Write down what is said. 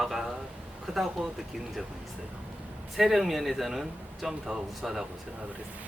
크다고 느끼는 점은 있어요. 세력 면에서는 좀 더 우수하다고 생각을 했어요.